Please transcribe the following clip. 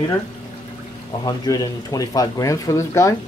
125 grams for this guy.